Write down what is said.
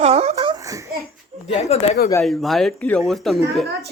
দেখো দেখো গাই, ভাইয়ের কি অবস্থা মুখে।